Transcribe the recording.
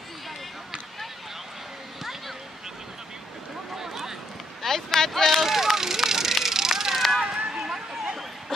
Nice, Matthew.